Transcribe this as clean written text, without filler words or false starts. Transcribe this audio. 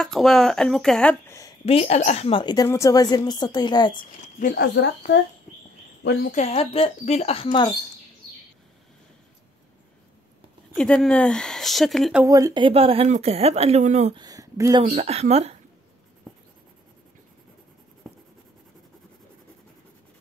والمكعب بالأحمر. إذا متوازي المستطيلات بالأزرق والمكعب بالأحمر. إذا الشكل الأول عبارة عن مكعب نلونه باللون الأحمر.